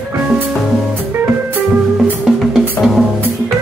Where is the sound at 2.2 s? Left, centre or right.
Centre.